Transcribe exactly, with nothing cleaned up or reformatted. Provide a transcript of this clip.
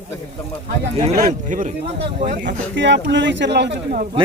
हे बरं, हे बरं. ते आपल्याला विचार लावतात ना.